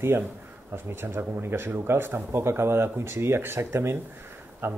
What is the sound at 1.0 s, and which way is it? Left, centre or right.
A man's voice, right.